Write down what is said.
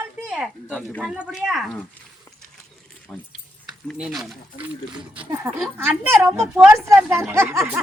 நல்லபடியா. அண்ணன் ரொம்ப போர்ஸ்ல இருக்காரு.